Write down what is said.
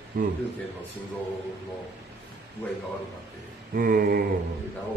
龍賢の心臓の具合が悪くなって、